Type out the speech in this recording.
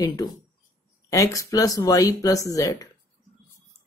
Into x plus y plus z.